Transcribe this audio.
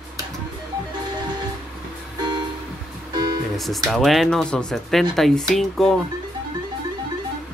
Ese está bueno, son 75.